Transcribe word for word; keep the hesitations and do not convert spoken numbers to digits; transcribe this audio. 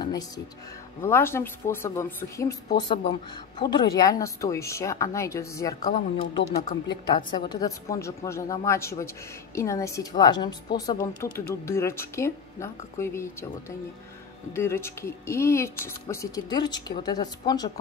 Наносить влажным способом, сухим способом. Пудра реально стоящая. Она идет с зеркалом, у нее удобная комплектация. Вот этот спонжик можно намачивать и наносить влажным способом. Тут идут дырочки, да, как вы видите, вот они, дырочки. И сквозь эти дырочки вот этот спонжик,